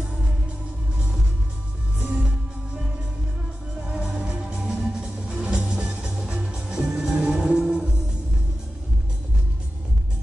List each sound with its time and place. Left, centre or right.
3.8 s music: centre